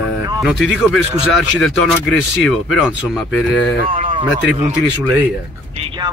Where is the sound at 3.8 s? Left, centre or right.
Right.